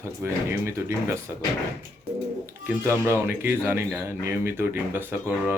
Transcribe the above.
থাকবে, নিয়মিত ডিম বাচ্চা করবে। কিন্তু আমরা অনেকেই জানি না নিয়মিত ডিম বাচ্চা করা।